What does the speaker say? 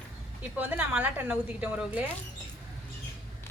இப்போ வந்து நான் மல்லாட்டை எண்ணெய் ஊற்றிக்கிட்டேன் உறவுகளே.